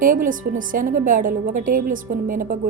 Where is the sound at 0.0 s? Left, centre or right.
Right.